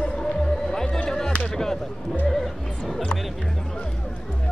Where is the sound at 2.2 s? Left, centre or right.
Centre.